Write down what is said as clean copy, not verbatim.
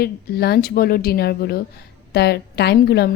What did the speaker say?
Lunch বলো, dinner বলো, তার টাইমগুলো।